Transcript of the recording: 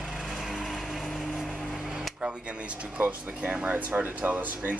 Probably getting these too close to the camera, it's hard to tell the screen.